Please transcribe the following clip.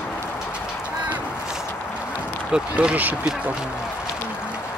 Тот тоже шипит, по-моему.